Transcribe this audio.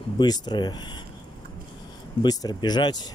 Быстро бежать.